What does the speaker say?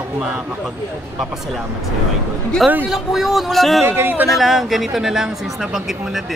Ako makakapagpapasalamat sa iyo, idol. Hindi, okay lang po yun. Wala Sir. Hindi, ganito na lang, since nabanggit mo na din.